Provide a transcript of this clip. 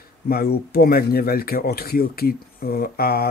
Majú pomerne veľké odchýlky a